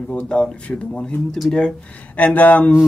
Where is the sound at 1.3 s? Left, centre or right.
Centre.